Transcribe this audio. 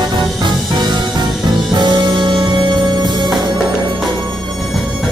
(no speech)